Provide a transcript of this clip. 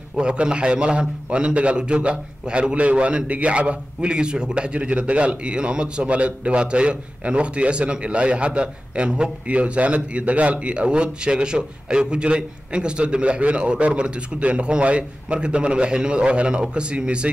Wuxuu ka naxaya malahan, waa nin dagaal ujoog ah. Waxaa lagu leeyahy waa nin dhigyacab ah, weligiis wuxuu ku dhex jiri jiray dagaal iyo inuu ummadda Soomaaliyeed dhibaateeyo. Waqtigii SNM ilaa iyo hadda hub iyo saanad iyo dagaal iyo awood sheegasho ayuu ku jiray. Inkastoo de madaxweyne oo dhowr marinta isku daya noqon waaye, markii dambena madaxweynenimada oo helana oo kasii miisay.